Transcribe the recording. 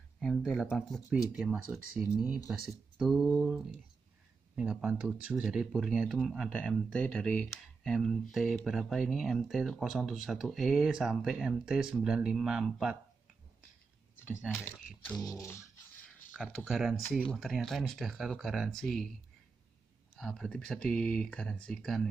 MT80B dia masuk di sini, basic tool ini 87. Jadi burnya itu ada MT dari MT berapa ini, MT071E sampai MT954, jenisnya kayak gitu. Kartu garansi, wah ternyata ini sudah kartu garansi. Nah, berarti bisa digaransikan.